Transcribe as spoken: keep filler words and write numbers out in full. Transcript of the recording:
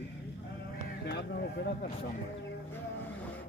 شہر نالوں کیہڑا گھٹ کم ہے؟